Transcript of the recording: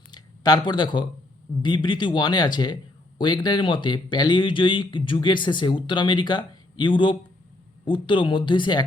তারপর দেখো বিবৃতি 1-এ আছে ওয়েগনারের মতে প্যালিওজোয়িক যুগের শেষে উত্তর আমেরিকা, ইউরোপ, উত্তর ও মধ্য এশিয়া।